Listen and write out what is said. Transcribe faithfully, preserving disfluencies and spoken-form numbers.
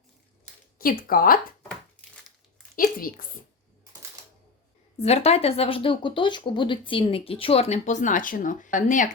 Кіткат і Твікс. Звертайте завжди, у куточку будуть цінники. Чорним позначено не.